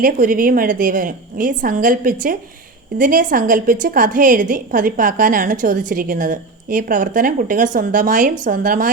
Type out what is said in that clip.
കുരുവിയും മഴദേവനും ഇതിനെ സങ്കല്പിച്ച് കഥ എഴുതി പതിപ്പാക്കാനാണ് ചോദിച്ചിരിക്കുന്നത്. ഈ പ്രവർത്തനം കുട്ടികൾ സ്വന്തമായും സ്വന്തമായി.